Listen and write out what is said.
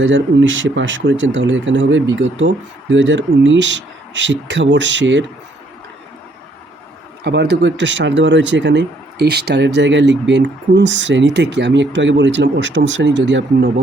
2019-এ পাশ করেছেন, তাহলে এখানে হবে বিগত 2019 শিক্ষাবর্ষের। আবার তো একটা স্টার দেওয়া রয়েছে এখানে, এই স্টারের জায়গায় লিখবেন কোন শ্রেণি থেকে। আমি একটু আগে বলেছিলাম অষ্টম শ্রেণী, যদি আপনি নবম।